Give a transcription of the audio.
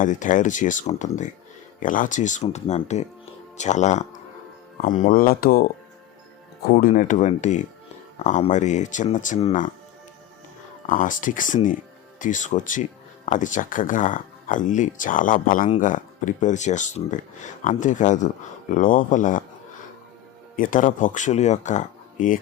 అది తయారు చేసుకుంటుంది. ఎలా చేసుకుంటుందంటే చాలా ఆ ముళ్ళతో కూడినటువంటి మరి చిన్న చిన్న ఆ స్టిక్స్ని తీసుకొచ్చి అది చక్కగా అల్లి చాలా బలంగా ప్రిపేర్ చేస్తుంది. అంతేకాదు, లోపల ఇతర పక్షుల యొక్క ఏ.